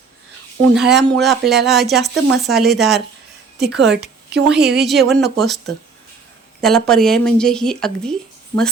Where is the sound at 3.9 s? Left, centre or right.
Right.